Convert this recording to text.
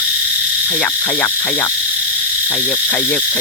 ขยับขยับขยับ ขยับขยับ